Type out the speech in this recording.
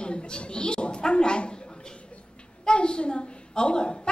理所当然。但是呢，偶尔。